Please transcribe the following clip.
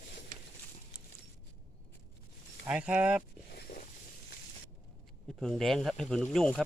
ไปครับ เห็ดเผิ้งแดงครับ เห็ดเผิ้งนกยูงครับ